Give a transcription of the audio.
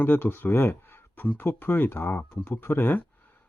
상대도수의 분포표이다. 분포표래.